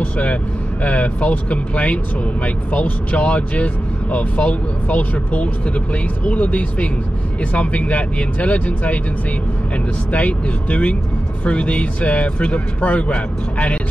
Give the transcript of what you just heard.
False complaints or make false charges or false reports to the police. All of these things is something that the intelligence agency and the state is doing through the program, and it's